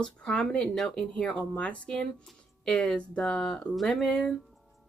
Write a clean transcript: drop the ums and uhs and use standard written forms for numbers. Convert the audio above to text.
Most prominent note in here on my skin is the lemon.